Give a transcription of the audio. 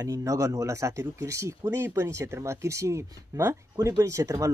नगर्नुहोला साथीहरू। कृषि कुनै पनि क्षेत्रमा, कृषिमा कुनै पनि क्षेत्रमा।